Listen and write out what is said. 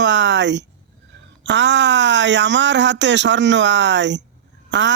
আয় আয়, আমার হাতে স্বর্ণ আয়।